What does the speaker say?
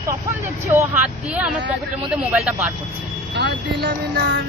তখন দেখছি ও হাত দিয়ে আমার পকেটের মধ্যে মোবাইলটা বার করছে। হাত দিলামই না।